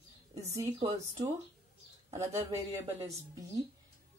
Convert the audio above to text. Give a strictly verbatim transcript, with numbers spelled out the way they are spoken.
Is equals to another variable is b.